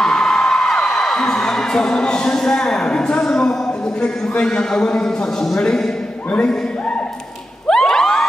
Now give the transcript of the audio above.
Shazam! You can turn them off at the click of a finger, I won't even touch you. Ready? Ready?